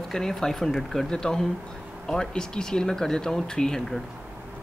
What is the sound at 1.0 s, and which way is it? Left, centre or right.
Speech, centre.